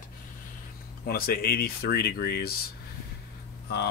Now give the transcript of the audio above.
I want to say 83 degrees.